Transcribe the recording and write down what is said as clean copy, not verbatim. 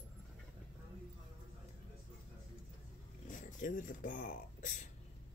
Do the box.